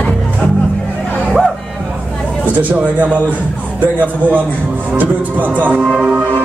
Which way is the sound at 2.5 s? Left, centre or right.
Right.